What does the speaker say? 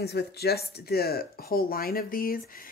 With just the whole line of these.